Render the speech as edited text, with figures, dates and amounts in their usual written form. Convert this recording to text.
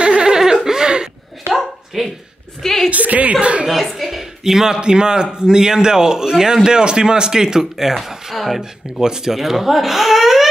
Šta? Skate. Skate. Skate? Nije skate. Ima jedan deo što ima na skateu. Evo, ajde, god ti otkrio.